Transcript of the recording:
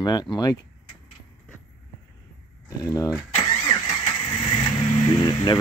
Matt and Mike. And if you never